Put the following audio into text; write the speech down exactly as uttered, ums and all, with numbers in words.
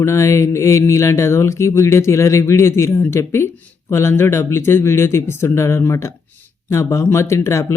నీలాంటి అదవులకి వీడియో తీరా రే వీడియో తీరా అని చెప్పి వాళ్ళందరూ డబ్బులు ఇచ్చేది వీడియో తీపిస్తుంటారు అనమాట. నా బామ్మర్తిని ట్రాప్లో.